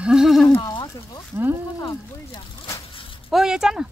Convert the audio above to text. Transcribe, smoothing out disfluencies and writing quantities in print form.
나와, 그거? 너무 커서 안 보이지 않아? 보이잖아.